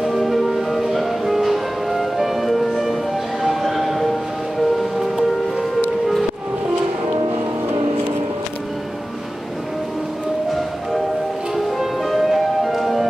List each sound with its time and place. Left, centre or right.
0.2 s music: centre
3.4 s a sound: centre
4.7 s music: centre
11.5 s music: centre